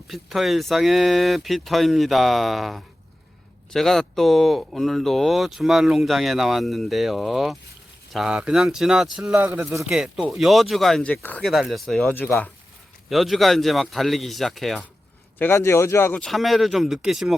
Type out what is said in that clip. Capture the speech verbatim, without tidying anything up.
피터 일상의 피터입니다. 제가 또 오늘도 주말 농장에 나왔는데요. 자, 그냥 지나칠라 그래도 이렇게 또 여주가 이제 크게 달렸어요. 여주가. 여주가 이제 막 달리기 시작해요. 제가 이제 여주하고 참외를 좀 늦게 심었.